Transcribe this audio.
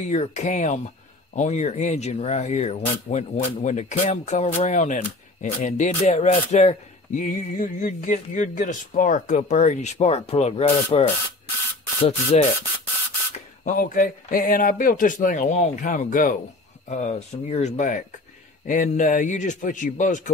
Your cam on your engine right here. When the cam come around and did that right there, you'd get a spark up there in your spark plug right up there, such as that. Okay, and I built this thing a long time ago, some years back, and you just put your buzz.